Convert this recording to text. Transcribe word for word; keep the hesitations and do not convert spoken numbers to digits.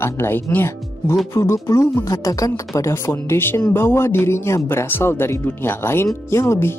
Lainnya. dua ribu dua puluh mengatakan kepada Foundation bahwa dirinya berasal dari dunia lain yang lebih.